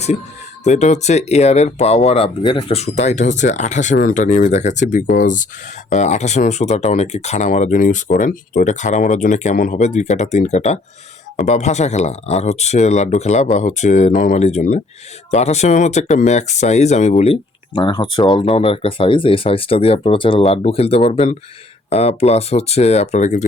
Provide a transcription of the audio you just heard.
তো এটা হচ্ছে এয়ারের পাওয়ার আপগ্রেড একটা সুতা। এটা হচ্ছে 28 mmটা নিয়ে আমি দেখাচ্ছি, because 28 mm সুতাটা অনেকে খাড়া মারার জন্য ইউজ করেন। তো এটা খাড়া মারার জন্য কেমন হবে, 2 কাটা 3 কাটা বা ভাষা খেলা আর হচ্ছে লাড্ডু খেলা বা হচ্ছে নর্মালির জন্য। তো 28 mm হচ্ছে একটা ম্যাক্স সাইজ আমি বলি, মানে হচ্ছে অলরাউন্ডার একটা সাইজ। এই সাইজটা দিয়ে আপনারা চাইলে লাড্ডু খেলতে পারবেন, প্লাস হচ্ছে আপনারা কিন্তু।